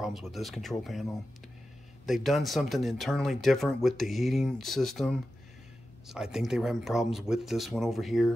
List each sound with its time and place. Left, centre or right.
0.0 s speech: centre
2.0 s speech: centre